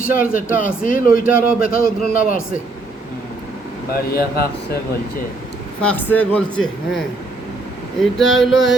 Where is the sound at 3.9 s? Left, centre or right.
Left.